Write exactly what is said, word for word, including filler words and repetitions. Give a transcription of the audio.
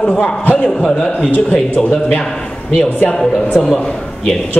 的话，很有可能你就可以走得怎么样，没有效果的这么严重。